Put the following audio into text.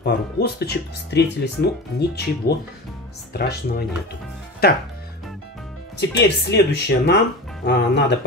Пару косточек встретились, но ничего страшного нету. Так, теперь следующее нам надо.